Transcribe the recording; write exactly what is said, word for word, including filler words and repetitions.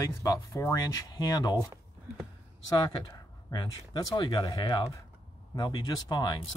Length, about four inch handle socket wrench. That's all you gotta have, and they'll be just fine. So.